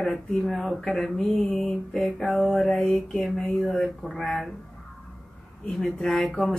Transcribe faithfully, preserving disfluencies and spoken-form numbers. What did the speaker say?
A ti, me va a buscar a mí, pecadora ahí que me he ido del corral. Y me trae, ¿cómo?